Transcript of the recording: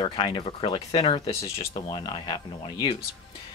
Kind of acrylic thinner. This is just the one I happen to want to use.